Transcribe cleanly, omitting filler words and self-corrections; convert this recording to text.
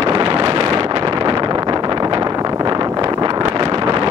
(no speech)